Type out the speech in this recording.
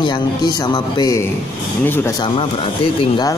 Yang Q sama P. Ini sudah sama, berarti tinggal.